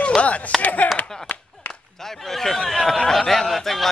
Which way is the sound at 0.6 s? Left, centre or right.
Left.